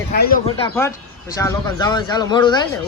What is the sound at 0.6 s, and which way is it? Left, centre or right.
Speech, centre.